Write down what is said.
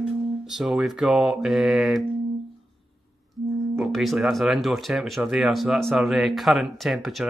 So we've got, well, basically that's our indoor temperature there, so that's our current temperature.